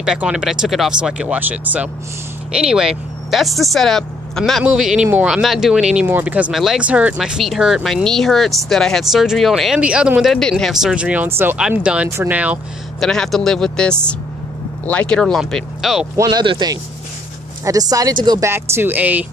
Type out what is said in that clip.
Back on it, but I took it off so I could wash it. So anyway, that's the setup. I'm not moving anymore. I'm not doing anymore because my legs hurt, my feet hurt, my knee hurts that I had surgery on, and the other one that I didn't have surgery on. So I'm done for now. Gonna have to live with this, like it or lump it. Oh, one other thing. I decided to go back to a